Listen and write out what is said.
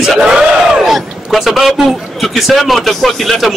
Kwa sababu tukisema utakuwa ukileta.